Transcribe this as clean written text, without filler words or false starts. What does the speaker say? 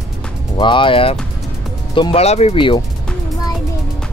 वाह यार, तुम बड़ा बेबी हो।